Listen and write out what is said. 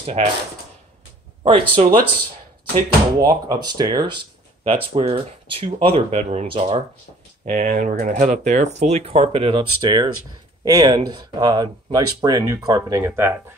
to have. All right, so let's take a walk upstairs. That's where two other bedrooms are. And we're going to head up there, fully carpeted upstairs, and nice brand new carpeting at that.